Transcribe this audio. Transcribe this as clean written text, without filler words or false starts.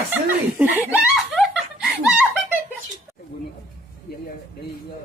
Iya, iya, iya.